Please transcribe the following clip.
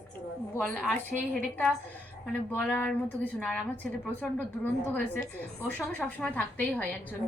আর সেই হেডেকটা মানে বলার মতো কিছু না। আর আমার ছেলে প্রচণ্ড দুরন্ত হয়েছে, ওর সঙ্গে সবসময় থাকতেই হয় একজন।